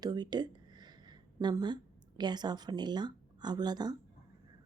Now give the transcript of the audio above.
தூவிட்டு நம்ம case of பண்ணிடலாம். அவ்வளோதான்.